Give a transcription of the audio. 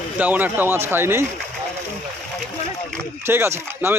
তেমন একটা মাছ খাইনি। ঠিক আছে, নামে।